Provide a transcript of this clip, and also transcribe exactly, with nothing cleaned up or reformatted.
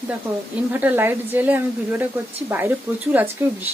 দেখো, inverter light জ্বেলে আমি ভিডিওটা করছি। বাইরে প্রচুর আজকেও বৃষ্টি।